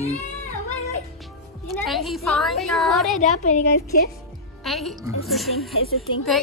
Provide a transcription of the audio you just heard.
Yeah, wait, wait. You know Ain't he fine, y'all? Hold it up and you guys kiss. Ain't he? It's the thing. It's the thing.